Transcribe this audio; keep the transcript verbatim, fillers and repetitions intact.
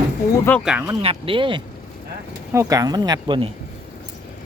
อู้เพลากลางมันงัดเด้ เพลากลางมันงัดบ่นี่